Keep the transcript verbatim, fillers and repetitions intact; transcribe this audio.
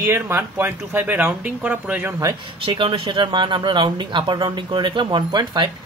এর মান point two ফাইভে রাউন্ডিং করা প্রয়োজন হয়, সেই কারণে সেটার মান আমরা রাউন্ডিং আপার রাউন্ডিং করে লিখলাম one point five.